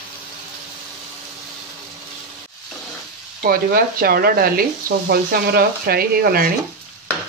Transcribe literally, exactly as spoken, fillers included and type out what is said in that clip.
ପରିବା, ଚାଉଳ, ଡାଲି ସବୁ ଭଲସେ ଆମର ଫ୍ରାଏ ହେଇଗଲାଣି।